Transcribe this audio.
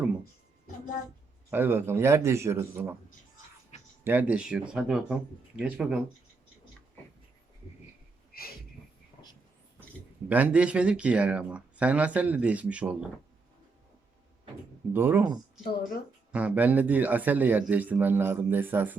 Mu? Tamam. Hadi bakalım. Yer değişiyoruz o zaman. Yer değişiyoruz. Hadi bakalım. Geç bakalım. Ben değişmedim ki yer ama. Sen Asel'le değişmiş oldun. Doğru mu? Doğru. Ha, benle değil Asel'le yer değiştirmen lazım esasında.